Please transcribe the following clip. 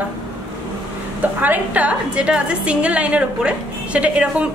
তো আরেকটা যেটা আছে সিঙ্গেল লাইনের ওপরে, সেটা এরকম।